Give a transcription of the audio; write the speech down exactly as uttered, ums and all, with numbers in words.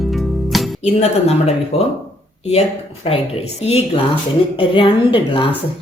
ഇന്നത്തെ നമ്മുടെ വിഭവം egg fried rice. ഈ ഗ്ലാസ്സിന് രണ്ട് ഗ്ലാസ്.